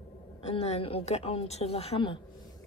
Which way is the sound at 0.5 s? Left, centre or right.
Left.